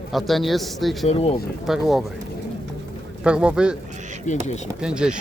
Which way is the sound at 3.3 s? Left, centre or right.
Centre.